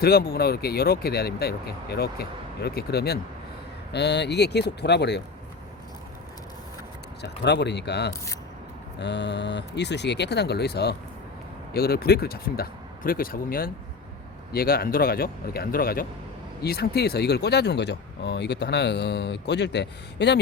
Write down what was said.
들어간 부분하고 이렇게 이렇게 돼야 됩니다. 이렇게 이렇게 이렇게. 그러면 이게 계속 돌아버려요. 자, 돌아버리니까 이쑤시개 깨끗한 걸로 해서 여기를 브레이크를 잡습니다. 브레이크를 잡으면 얘가 안 돌아가죠. 이렇게 안 돌아가죠. 이 상태에서 이걸 꽂아주는 거죠. 이것도 하나 꽂을 때, 왜냐하면.